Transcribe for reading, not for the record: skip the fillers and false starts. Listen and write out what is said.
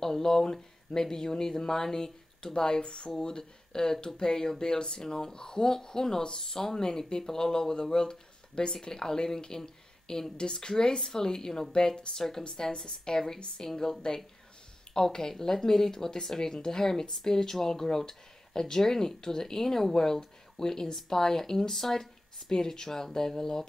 Alone, maybe you need money to buy food, to pay your bills, you know. Who knows, so many people all over the world basically are living in disgracefully, you know, bad circumstances every single day. Okay, let me read what is written. The Hermit, spiritual growth. A journey to the inner world will inspire insight, spiritual development.